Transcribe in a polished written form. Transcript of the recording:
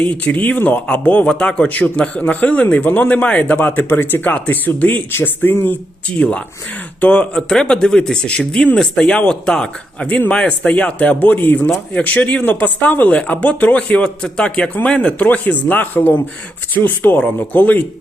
Рівно або отак от чуть нахилений, воно не має давати перетікати сюди частині тіла. То треба дивитися, щоб він не стояв отак, а він має стояти або рівно, якщо рівно поставили, або трохи, от так як в мене, трохи з нахилом в цю сторону. Коли